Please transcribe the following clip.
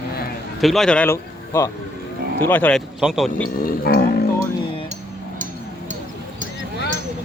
ถึงร้อยเท่าไหร่ลูกพ่อ ถึงร้อยเท่าไหร่สองตัวนี่ ตัวนี้